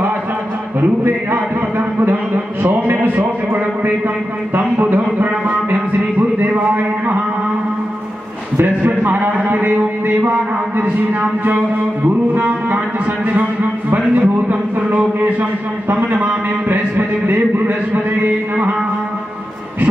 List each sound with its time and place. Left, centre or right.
0.7 s a sound: right
2.6 s speech: right
4.6 s speech: right
8.5 s speech: right
15.9 s speech: right